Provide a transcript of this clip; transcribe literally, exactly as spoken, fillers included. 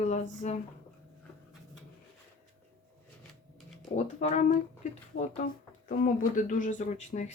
З отворами під фото, тому буде дуже зручно їх.